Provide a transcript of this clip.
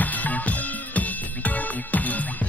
(no speech)